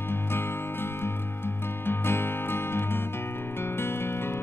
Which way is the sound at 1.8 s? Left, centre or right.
Left.